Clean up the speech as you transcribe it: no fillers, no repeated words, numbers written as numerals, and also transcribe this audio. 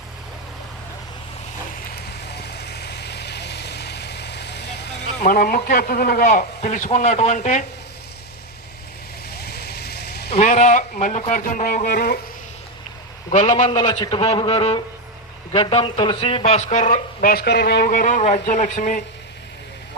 మన ముఖ్య అతిథులుగా పిలుచుకున్నటువంటి వీర మల్లికార్జునరావు గారు, గొల్లమందల చిట్టిబాబు గారు, గడ్డం తులసి భాస్కరరావు గారు, రాజ్యలక్ష్మి.